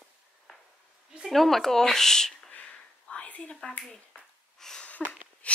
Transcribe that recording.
Oh my gosh. Why is he in a bad mood?